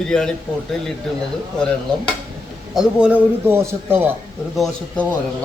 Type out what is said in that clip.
Biryani pot ലിഡുള്ളത് ഒരെണ്ണം. അതുപോലെ ഒരു ദോശത്തവ ഒരെണ്ണം.